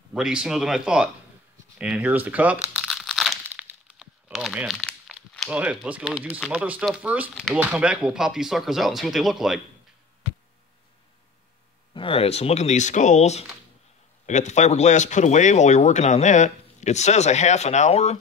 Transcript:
Ready sooner than I thought. And here's the cup. Oh, man. Well, hey, let's go do some other stuff first. Then we'll come back, we'll pop these suckers out and see what they look like. All right, so I'm looking at these skulls. I got the fiberglass put away while we were working on that. It says a half an hour.